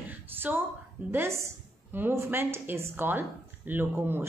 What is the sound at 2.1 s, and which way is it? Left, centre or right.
A woman's voice, right.